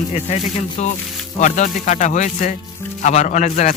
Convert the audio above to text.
এ সাইডে কিন্তু অর্ধেক কাটা হয়েছে, আবার অনেক জায়গায়।